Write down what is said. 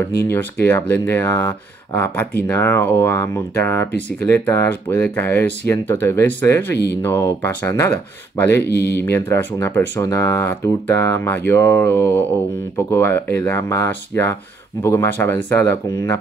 Niños que aprenden a patinar o a montar bicicletas puede caer cientos de veces y no pasa nada, ¿vale? Y mientras una persona adulta mayor o un poco a edad más ya un poco más avanzada con una